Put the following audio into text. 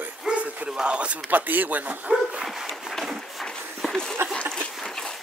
Ese es privado, eso es para ti, güey, no.